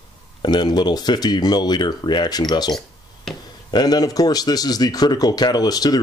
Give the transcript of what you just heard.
And then little 50 milliliter reaction vessel. And then, of course, this is the critical catalyst to the